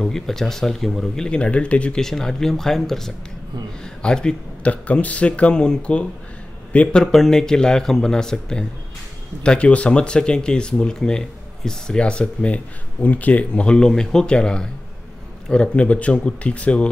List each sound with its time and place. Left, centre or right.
0.0 s a man's voice: centre
7.0 s speech: centre